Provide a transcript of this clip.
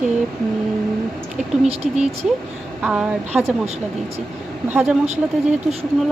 একটু মিষ্টি দিয়েছি আর ভাজা মশলা দিয়েছি। ভাজা মশলাতে যেহেতু শুকনো।